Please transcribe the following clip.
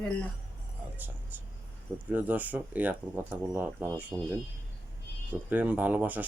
না। আচ্ছা আচ্ছা। তো প্রিয় দর্শক, এই আপুর কথাগুলো আপনারা শুনলেন। তো প্রেম ভালোবাসা।